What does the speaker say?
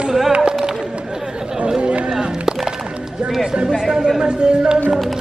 Ya me está gustando más de lo normal.